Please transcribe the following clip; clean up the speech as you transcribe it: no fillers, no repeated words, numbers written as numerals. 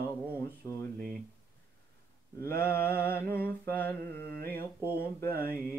رسله لا نفرق بين.